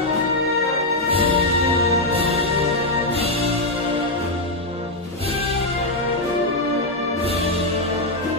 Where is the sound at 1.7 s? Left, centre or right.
Right.